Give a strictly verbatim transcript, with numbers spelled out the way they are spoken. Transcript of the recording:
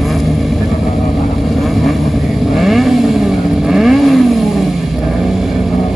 (no speech)